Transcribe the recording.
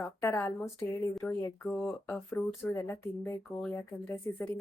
Doctor almost ಹೇಳಿದರು egg, fruits ಇದೆಲ್ಲ ತಿನ್ನಬೇಕು, ಯಾಕಂದರೆ ಸಿಸರಿನ್.